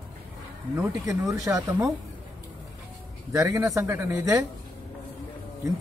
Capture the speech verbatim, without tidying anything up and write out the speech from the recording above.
నూటికి నూరు శాతము జరిగిన సంఘటన ఇదే.